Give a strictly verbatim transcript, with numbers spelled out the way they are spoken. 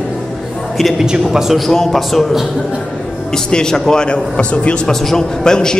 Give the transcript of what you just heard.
Queria pedir para o pastor João, o pastor esteja agora, o pastor Wilson, o pastor João, vai ungir.